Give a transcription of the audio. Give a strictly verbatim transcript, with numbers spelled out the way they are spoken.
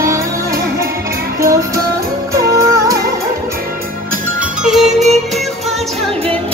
多风光，任你花鸟人。